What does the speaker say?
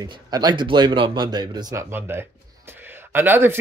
I'd like to blame it on Monday, but it's not Monday. Another